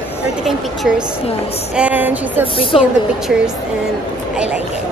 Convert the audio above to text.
We're taking pictures. Yes. And she's so pretty in the pictures and I like it.